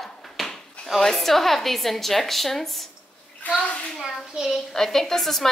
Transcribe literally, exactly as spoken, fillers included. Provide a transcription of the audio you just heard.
Oh, I still have these injections. Now, kitty. I think this is my